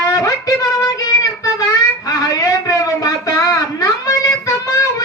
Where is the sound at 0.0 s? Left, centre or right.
Left.